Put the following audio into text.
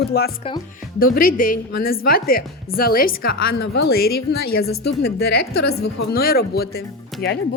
Будь ласка. Добрий день, мене звати Залевська Анна Валеріївна, я заступник директора з виховної роботи. Я Любов.